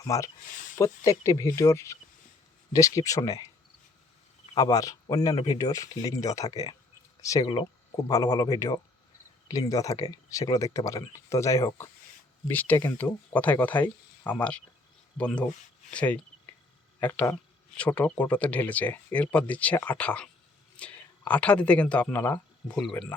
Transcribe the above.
আমার প্রত্যেকটি ভিডিওর ডেসক্রিপশনে আবার অন্যান্য ভিডিওর লিঙ্ক দেওয়া থাকে, সেগুলো খুব ভালো ভালো ভিডিও লিঙ্ক দেওয়া থাকে, সেগুলো দেখতে পারেন। তো যাই হোক, বিষটা কিন্তু কথায় কথায় আমার বন্ধু সেই একটা ছোট কৌটোতে ঢেলেছে। এরপর দিচ্ছে আঠা। আঠা দিতে কিন্তু আপনারা ভুলবেন না।